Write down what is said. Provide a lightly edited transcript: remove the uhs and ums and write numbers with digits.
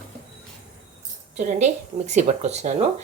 చూడండి, మిక్సీ పట్టుకొచ్చినాను.